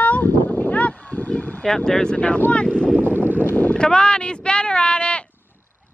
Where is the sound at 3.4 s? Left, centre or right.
Left.